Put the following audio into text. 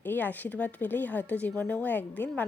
এই আশীর্বাদ পেলেই হয়তো জীবনেও একদিন।